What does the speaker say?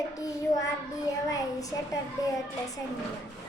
Saturday, Saturday એટલે શનિવાર.